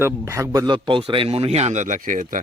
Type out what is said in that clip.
भाग बदलत पाऊस राहील म्हणून हे अंदाज लक्षात यायचा.